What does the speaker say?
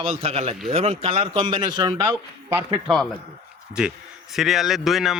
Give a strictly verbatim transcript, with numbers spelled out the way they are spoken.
Double থাকা লাগবে এবং কালার কম্বিনেশনটাও পারফেক্ট হওয়া লাগবে। জি, সিরিয়ালের দুই নাম্বার।